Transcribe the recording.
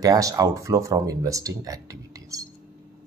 Cash outflow from investing activities.